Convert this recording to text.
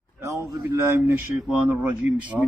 Euzu billahi mineşşeytanirracim.